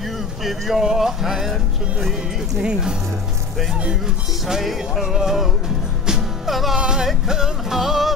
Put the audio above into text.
You give your hand to me, then you say hello, and I can hardly.